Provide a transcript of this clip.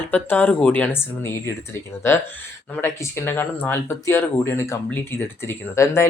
46 കോടിയാണ് സിനിമ നേടിയെടുത്തിരിക്കുന്നത്. നമ്മുടെ കിഷ്കിന്ധാ കാണ്ഡം 46 കോടിയാണ് കംപ്ലീറ്റ് ചെയ്തെടുത്തിരിക്കുന്നത്. എന്തായാലും.